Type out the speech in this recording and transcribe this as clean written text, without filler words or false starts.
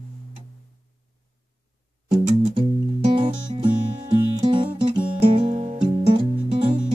(no speech)